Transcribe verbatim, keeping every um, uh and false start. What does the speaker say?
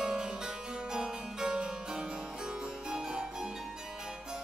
(no speech)